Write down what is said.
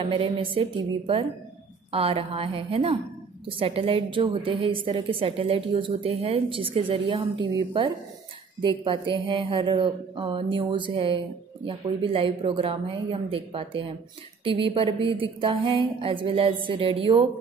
कैमरे में से टीवी पर आ रहा है, है ना। तो सैटेलाइट जो होते हैं, इस तरह के सैटेलाइट यूज़ होते हैं जिसके ज़रिए हम टीवी पर देख पाते हैं। हर न्यूज़ है या कोई भी लाइव प्रोग्राम है, ये हम देख पाते हैं। टीवी पर भी दिखता है as well as radio.